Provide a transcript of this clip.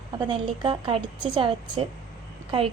അപ്പോൾ നെല്ലിക്ക കടിച്ച് ചവച്ച്.